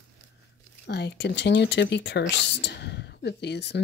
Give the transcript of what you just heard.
I continue to be cursed with these.